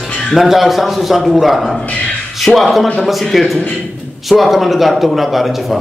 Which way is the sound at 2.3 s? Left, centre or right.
Centre.